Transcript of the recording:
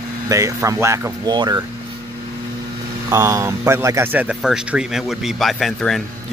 They from lack of water. But like I said, the first treatment would be bifenthrin.